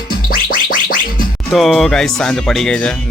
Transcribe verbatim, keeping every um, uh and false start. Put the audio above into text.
તો ગાઈસ, સાંજ પડી ગઈ છે.